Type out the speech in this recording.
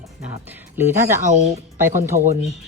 นะครับ หรือถ้าจะเอาไป control